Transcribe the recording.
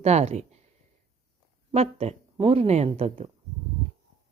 ದಾರಿ. ಮತ್ತು ಮೂರನೆಯಂಥದ್ದು.